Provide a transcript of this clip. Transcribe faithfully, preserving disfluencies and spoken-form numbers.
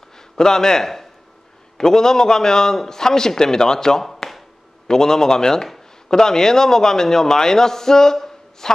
그 다음에 요거 넘어가면 삼십 됩니다. 맞죠? 요거 넘어가면. 그 다음에 얘 넘어가면요, 마이너스.